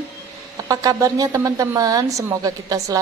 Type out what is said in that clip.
Apa kabarnya teman-teman? Semoga kita selalu